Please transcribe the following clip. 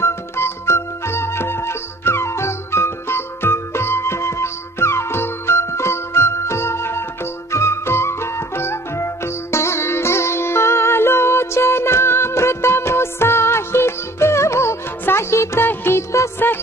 ఆలోచనామృతము సాహిత్యము సహిత హిత.